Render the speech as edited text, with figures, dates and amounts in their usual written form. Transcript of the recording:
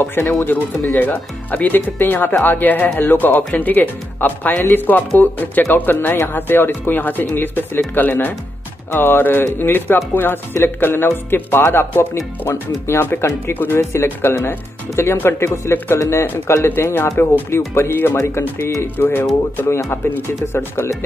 Option है वो जरूर से मिल जाएगा। अब ये देख सकते हैं यहाँ पे आ गया है हेलो का ऑप्शन, ठीक है। अब फाइनली इसको आपको चेकआउट करना है यहाँ से और इसको यहाँ से इंग्लिश पे सिलेक्ट कर लेना है और इंग्लिश पे आपको यहाँ से सिलेक्ट कर लेना है। उसके बाद आपको अपनी यहाँ पे कंट्री को जो है सिलेक्ट कर लेना है। तो चलिए हम कंट्री को सिलेक्ट कर लेते हैं। यहाँ पे होपफुली ऊपर ही हमारी कंट्री जो है वो, चलो यहाँ पे नीचे से सर्च कर लेते हैं।